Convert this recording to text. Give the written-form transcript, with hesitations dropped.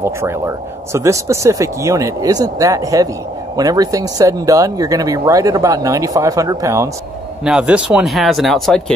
Trailer. So this specific unit isn't that heavy. When everything's said and done, you're going to be right at about 9,500 pounds. Now this one has an outside kitchen.